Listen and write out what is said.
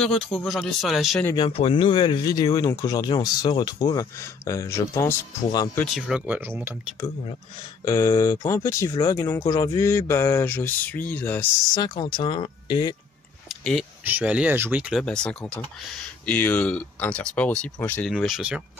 Se retrouve aujourd'hui sur la chaîne et bien pour une nouvelle vidéo. Donc aujourd'hui on se retrouve, je pense pour un petit vlog. Ouais, je remonte un petit peu, voilà. Pour un petit vlog. Donc aujourd'hui, je suis à Saint-Quentin et je suis allé à JouéClub à Saint-Quentin et Intersport aussi pour acheter des nouvelles chaussures.